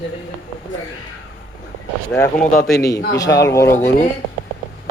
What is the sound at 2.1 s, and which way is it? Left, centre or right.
A man's voice, centre.